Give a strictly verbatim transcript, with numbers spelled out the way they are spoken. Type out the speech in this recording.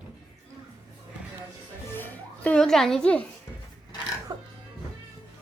또 여기 아니지?